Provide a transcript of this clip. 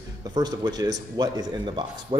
The first of which is, what is in the box? What